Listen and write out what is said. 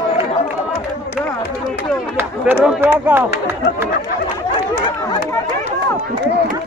Se rompió acá.